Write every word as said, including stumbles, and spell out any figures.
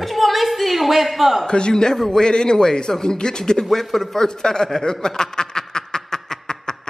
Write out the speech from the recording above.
What you want me to even wet for? Cause you never wet anyway, so can get you get wet for the first time.